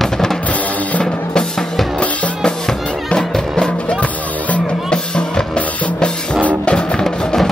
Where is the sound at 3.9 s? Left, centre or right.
Left.